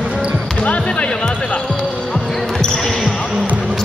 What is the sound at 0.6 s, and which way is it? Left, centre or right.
Music, left.